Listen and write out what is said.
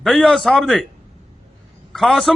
دئیا صاحب دے خاص۔